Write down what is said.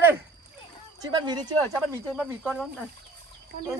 Đây. Chị bắt vịt đi chưa? Cha bắt vịt chưa? Bắt vịt con này.